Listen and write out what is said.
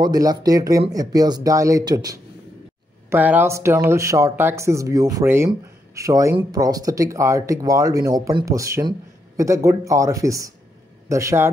The left atrium appears dilated. Parasternal short axis view frame showing prosthetic aortic valve in open position with a good orifice. The shadow